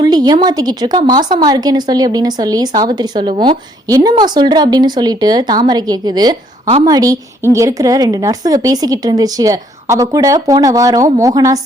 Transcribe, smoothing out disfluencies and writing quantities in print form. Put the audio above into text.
சொல்லி ஏமாத்திக்கிட்டு இருக்கா, மாசமா இருக்கேன்னு சொல்லி அப்படின்னு சொல்லி சாவித்திரி சொல்லுவோம். என்னம்மா சொல்ற அப்படின்னு சொல்லிட்டு தாமரை கேக்குது. ஆமாடி, இங்க இருக்கிற 2 நர்ஸுக பேசிக்கிட்டு இருந்துச்சு. அவ கூட போன வாரம் மோகனா.